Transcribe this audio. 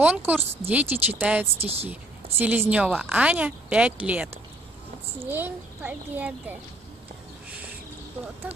Конкурс «Дети читают стихи». Селезнева Аня, 5 лет. День Победы. Что.